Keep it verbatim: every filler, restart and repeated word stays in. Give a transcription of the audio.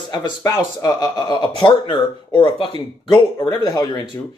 Have a spouse, a, a, a partner, or a fucking goat, or whatever the hell you're into.